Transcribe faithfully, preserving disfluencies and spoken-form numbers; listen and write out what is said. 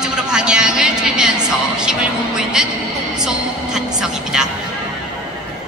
쪽으로 방향을 틀면서 힘을 모으고 있는 홍소단성입니다.